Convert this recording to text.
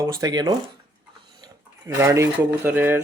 অবস্থা গেল রানিং কবুতরের।